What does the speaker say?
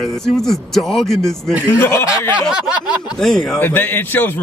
She was just dogging this nigga. Thing. I was like, It shows.